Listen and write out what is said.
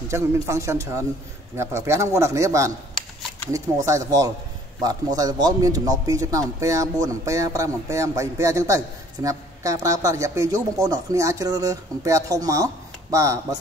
អញ្ចឹងវាមាន function ច្រើនសម្រាប់ប្រើប្រាស់ហ្នឹងបងប្អូនគ្នាបាទនេះថ្ម40 V បាទថ្ម40 V មានចំណុះ2.5អំពែ4អំពែ5អំពែ8អំពែអញ្ចឹងទៅសម្រាប់ការប្រើប្រាស់រយៈពេលយូរបងប្អូនទាំងគ្នាអាចជ្រើសរើសអំពែធំមកបាទបើ។